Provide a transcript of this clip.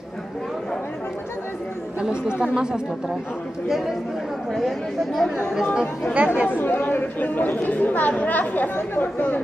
A los que están más hasta atrás. Gracias. Muchísimas gracias por todo.